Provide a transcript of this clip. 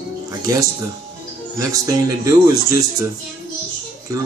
I guess the next thing to do is just to get a